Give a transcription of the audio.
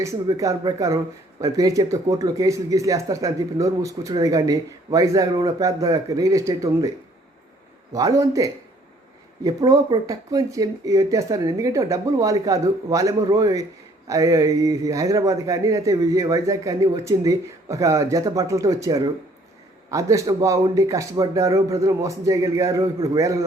ప్రకారం మరి పేరు చెప్తే కోర్టులో కేసులు గీసులు వేస్తారు అని చెప్పి నోరు మూసి కూర్చునేది. కానీ వైజాగ్లో ఉన్న పెద్ద రియల్ ఎస్టేట్ ఉంది, వాళ్ళు అంతే, ఎప్పుడో అప్పుడు తక్కువ ఎత్తేస్తారు. ఎందుకంటే డబ్బులు వాళ్ళు కాదు, వాళ్ళేమో ఈ హైదరాబాద్ కానీ లేకపోతే వైజాగ్ కానీ వచ్చింది ఒక జత బట్టలతో వచ్చారు. అదృష్టం బాగుండి కష్టపడ్డారు, ప్రజలు మోసం చేయగలిగారు. ఇప్పుడు వేల.